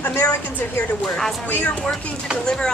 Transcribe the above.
Americans are here to work. We are working to deliver.